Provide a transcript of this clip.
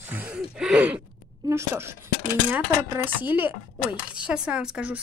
Ну что ж, меня попросили... Ой, сейчас я вам скажу.